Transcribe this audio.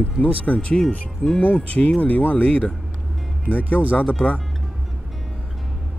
Nos cantinhos, um montinho ali, uma leira, né, que é usada para